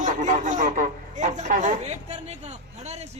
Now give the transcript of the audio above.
धावसंख्या होते 28. वेट करने का खड़ा रे.